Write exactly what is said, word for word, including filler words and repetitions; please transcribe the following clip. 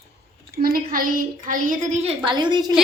মানে খালি খালি ইয়েতে দিয়েছে, বালিও দিয়েছিলে।